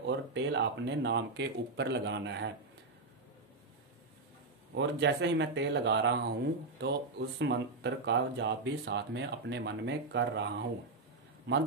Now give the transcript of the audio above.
और तेल आपने नाम के ऊपर लगाना है। और जैसे ही मैं तेल लगा रहा हूँ तो उस मंत्र का जाप भी साथ में अपने मन में कर रहा हूँ। मंत्र।